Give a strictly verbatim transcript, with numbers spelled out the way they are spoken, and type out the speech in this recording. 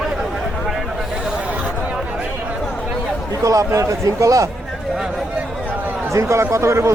কি কলা আপনার? এটা জিনকলা। জিনকলা কত করে?